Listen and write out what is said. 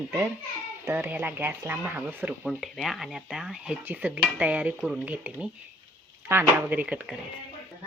तर ह्याला गॅसला महागं सरकून ठेवूया आणि आता ह्याची सगळी तयारी करून घेते मी. कांदा वगैरे कट करायचा.